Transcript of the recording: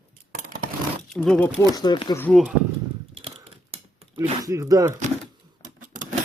Нова почта, я кажу, як всегда.